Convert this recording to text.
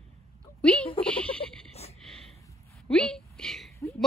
Oui. Oui.